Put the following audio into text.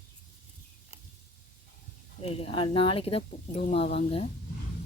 நாளைக்கு தான் ப்ளூம் ஆவாங்க.